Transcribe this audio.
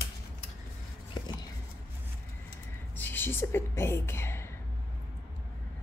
Okay. See, she's a bit big.